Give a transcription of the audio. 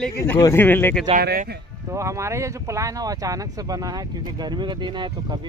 गोदी में लेके जा रहे हैं। तो हमारा ये जो प्लान है वो अचानक से बना है, क्योंकि गर्मी का दिन है तो कभी।